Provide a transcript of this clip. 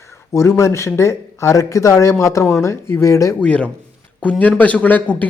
ഒരു മനുഷ്യന്റെ അരയ്ക്ക് താഴെ മാത്രമാണ് ഇവയുടെ ഉയരം. കുഞ്ഞൻ പശുക്കളെ കുട്ടി.